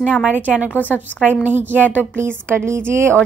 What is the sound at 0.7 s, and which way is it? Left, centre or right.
Speech, left.